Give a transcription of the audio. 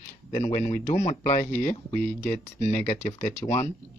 Then when we do multiply here, we get negative 31.